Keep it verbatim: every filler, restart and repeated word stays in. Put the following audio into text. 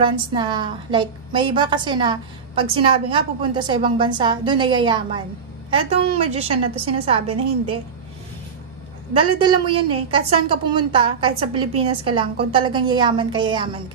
Na like, may iba kasi na pag sinabi nga pupunta sa ibang bansa, doon na yayaman. Etong Magician na to, sinasabi na hindi. Dala-dala mo yan eh. Kahit saan ka pumunta, kahit sa Pilipinas ka lang, kung talagang yayaman ka, yayaman ka.